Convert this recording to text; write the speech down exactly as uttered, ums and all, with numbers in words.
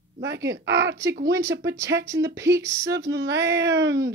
Like an Arctic winter protecting the peaks of the land.